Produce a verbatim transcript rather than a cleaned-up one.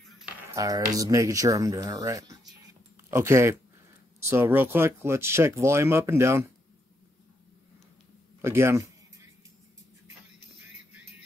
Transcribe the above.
Alright, just making sure I'm doing it right. Okay, so real quick, let's check volume up and down. Again.